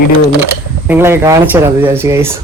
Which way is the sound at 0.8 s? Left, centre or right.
Centre.